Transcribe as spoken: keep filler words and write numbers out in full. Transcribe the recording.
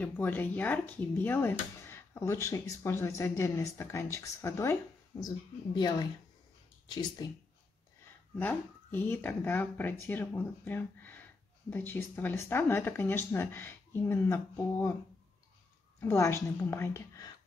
Более яркий, белый, лучше использовать отдельный стаканчик с водой, белый, чистый, да, и тогда протиры будут прям до чистого листа. Но это, конечно, именно по влажной бумаге.